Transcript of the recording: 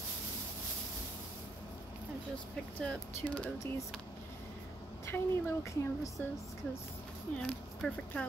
I just picked up two of these tiny little canvases because, you know, perfect.